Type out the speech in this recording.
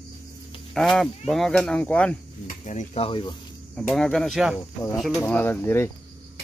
Ah, bangagan ang kuan. Kani kahoy ba? Ang bangagan na siya. Oh, Pasulod na. Bangagan dire.